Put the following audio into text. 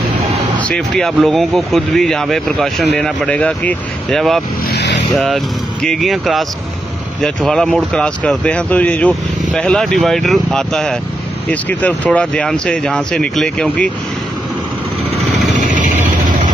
Safety आप लोगों को खुद भी यहाँ पे प्रिकॉशन लेना पड़ेगा कि जब आप गेगियाँ क्रॉस या चौहाला मोड़ क्रॉस करते हैं तो ये जो पहला डिवाइडर आता है इसकी तरफ थोड़ा ध्यान से जहाँ से निकले, क्योंकि।